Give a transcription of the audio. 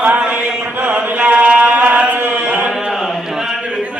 ప్రచోదయాత్.